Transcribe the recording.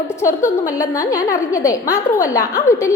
ചെറുതൊന്നുമല്ലെന്നാ ഞാൻ അറിഞ്ഞത്. മാത്രമല്ല ആ വീട്ടിൽ